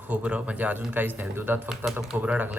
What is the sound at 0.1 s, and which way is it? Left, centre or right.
Speech, centre.